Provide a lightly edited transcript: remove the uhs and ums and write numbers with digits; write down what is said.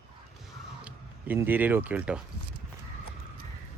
Interior നോക്കി കേട്ടോ.